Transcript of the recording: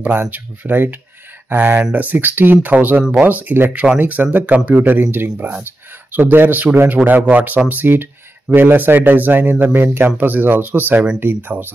Branch, right? And 16,000 was electronics and the computer engineering branch. So their students would have got some seat. VLSI design in the main campus is also 17,000.